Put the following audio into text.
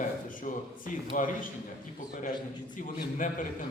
Що ці два рішення, і попередні, і ці, вони не перетинають.